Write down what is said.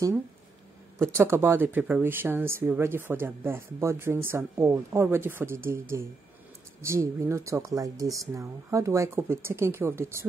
We talk about the preparations, we're ready for their birth, bought drinks and all ready for the day. Gee, we no talk like this now. How do I cope with taking care of the two